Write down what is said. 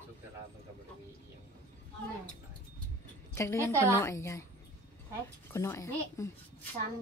สุขศาลามันก็บ่ได้มีอีหยัง จักเดือนคนน้อยยาย คนน้อยอะ นี่ 3